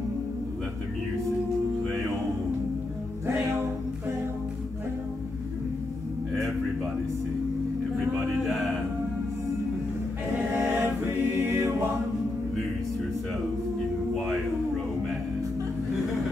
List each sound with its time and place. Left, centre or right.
10.5 s a capella: centre
11.3 s music: right